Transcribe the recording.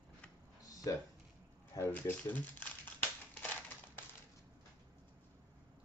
Seth Helgeson.